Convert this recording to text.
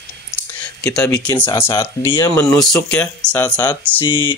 Kita bikin saat-saat dia menusuk ya, saat-saat si